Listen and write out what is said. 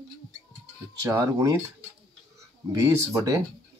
4 गुणित 20 बटे।